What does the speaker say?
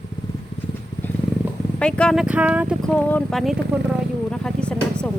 ไปก่อนนะคะทุกคนป่านนี้ทุกคนรออยู่นะคะ ที่สำนักสงฆ์